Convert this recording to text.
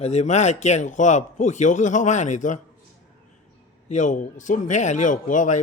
ก็สิมาแก้งคร้อภูเขียวคือเฮามานี่ตั่ว เลี้ยวชุมแพเลี้ยวขวาไป